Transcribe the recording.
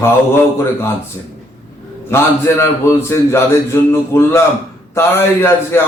How how করে কাঁদছেন, কাঁদছেন আর বলছেন যাদের জন্য করলাম তারাই আজকে।